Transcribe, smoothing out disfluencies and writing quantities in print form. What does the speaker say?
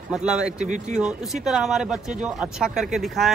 मतलब एक्टिविटी हो, उसी तरह हमारे बच्चे जो अच्छा करके दिखाए।